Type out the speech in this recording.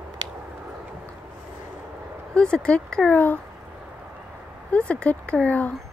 Who's a good girl? Who's a good girl?